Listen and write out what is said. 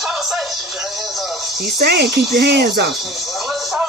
Conversation. He's saying keep your hands off me.